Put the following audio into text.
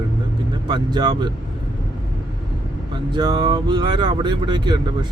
ഉണ്ട്. പിന്നെ പഞ്ചാബുകാർ അവിടെയും ഇവിടെയൊക്കെ ഉണ്ട്. പക്ഷെ.